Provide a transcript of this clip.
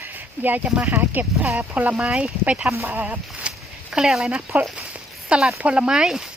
ยายจะมาหาเก็บผลไม้ไปทำเขาเรียกอะไรนะสลัดผลไม้